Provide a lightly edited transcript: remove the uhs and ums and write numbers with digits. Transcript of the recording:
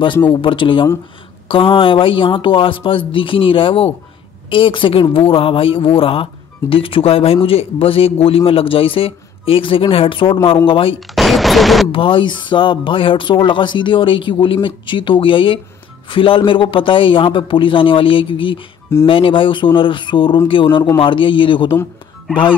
बस मैं ऊपर चले जाऊँ। कहाँ है भाई? यहाँ तो आसपास दिख ही नहीं रहा है वो। एक सेकंड, वो रहा भाई, वो रहा, दिख चुका है भाई मुझे। बस एक गोली में लग जाए इसे। एक सेकंड, हेडशॉट मारूंगा भाई। एक सेकंड भाई साहब, भाई हेडशॉट लगा सीधे और एक ही गोली में चित हो गया ये। फिलहाल मेरे को पता है यहाँ पे पुलिस आने वाली है, क्योंकि मैंने भाई उस ओनर शोरूम के ओनर को मार दिया। ये देखो तुम भाई।